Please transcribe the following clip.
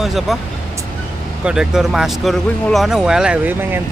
Sapa? Kondektur Maskur kuwi ngulone elek kuwi.